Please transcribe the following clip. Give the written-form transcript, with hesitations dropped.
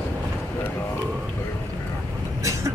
And.